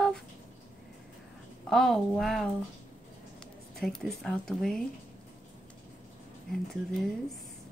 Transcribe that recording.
Oh, wow. Let's take this out the way and do this.